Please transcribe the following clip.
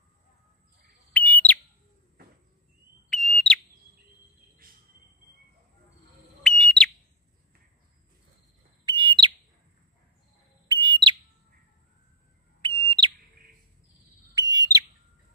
(no speech)